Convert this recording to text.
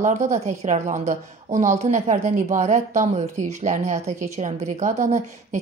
Da təkrarlandı. 16 nəfərdən ibarət dam örtüyü işlərini həyata keçirən briqadanı.